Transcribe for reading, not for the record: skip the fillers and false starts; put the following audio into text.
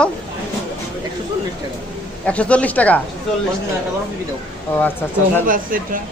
140 টাকা। 140 টাকা। ও আচ্ছা আচ্ছা।